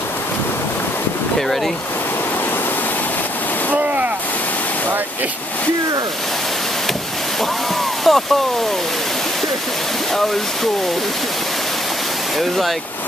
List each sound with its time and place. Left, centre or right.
3.7 s boat: right
8.1 s speech: centre
12.4 s speech: centre